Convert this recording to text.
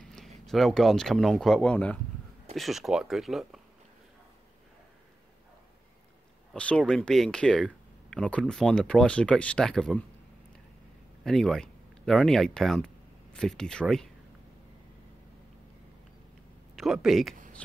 So the old garden's coming on quite well now. This was quite good, look. I saw them in B&Q and I couldn't find the price. There's a great stack of them. Anyway, they're only £8.53. It's quite big.